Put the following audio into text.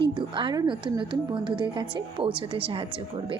কিন্তু আরও নতুন নতুন বন্ধুদের কাছে পৌঁছতে সাহায্য করবে।